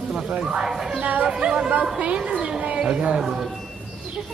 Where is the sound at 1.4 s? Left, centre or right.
Right.